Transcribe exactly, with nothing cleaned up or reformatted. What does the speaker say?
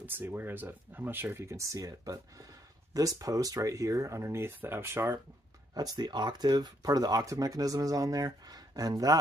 Let's see, where is it? I'm not sure if you can see it, but this post right here underneath the F sharp, that's the octave. Part of the octave mechanism is on there, and that